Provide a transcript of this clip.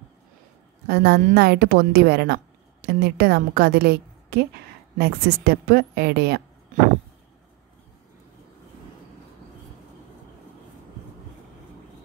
അത് നന്നായിട്ട് പൊന്തി വരണം. എന്നിട്ട് നമുക്കതിലേക്ക് next step add ചെയ്യാം.